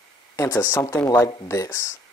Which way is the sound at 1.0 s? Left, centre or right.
Left.